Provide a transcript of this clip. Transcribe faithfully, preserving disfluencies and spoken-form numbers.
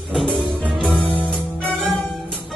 (no speech)